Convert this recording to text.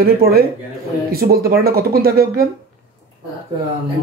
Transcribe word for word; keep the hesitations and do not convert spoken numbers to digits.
পরে কিছু বলতে পারে না। কতক্ষণ থাকে অজ্ঞান?